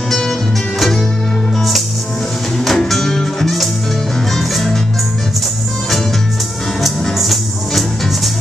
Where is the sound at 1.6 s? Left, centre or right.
Centre.